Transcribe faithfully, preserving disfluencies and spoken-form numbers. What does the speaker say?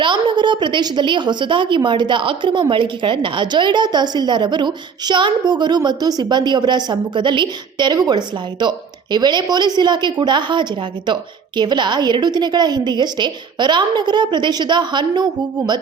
ರಾಮನಗರ ಪ್ರದೇಶದಲ್ಲಿ ಹೊಸದಾಗಿ ಮಾಡಿದ ಅಕ್ರಮ ಮಳಿಗೆಗಳನ್ನು ಜೋಯಿಡಾ ತಹಸೀಲ್ದಾರ್ ಅವರು ಶಾನ್ ಭೋಗರು ಮತ್ತು ಸಿಬ್ಬಂದಿಯವರ ಸಮ್ಮುಖದಲ್ಲಿ ತೆರವುಗೊಳಿಸಲಾಯಿತು. ಈ ವೇಳೆ ಪೊಲೀಸ್ ಇಲಾಖೆ ಕೂಡ ಹಾಜರಾಗಿತ್ತು. ಕೇವಲ ಎರಡು ದಿನಗಳ ಹಿಂದೆಯಷ್ಟೇ ರಾಮನಗರ ಪ್ರದೇಶದ ಹಣ್ಣು, ಹೂವು ಮತ್ತು.